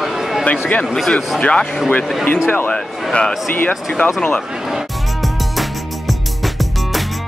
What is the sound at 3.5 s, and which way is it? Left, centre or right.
Speech, left.